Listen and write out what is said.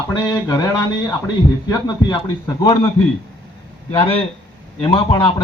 આપણે એ ઘરેણાની આપણી હેસિયત નથી, આપણી સગવડ નથી, ત્યારે એમાં પણ આપણે.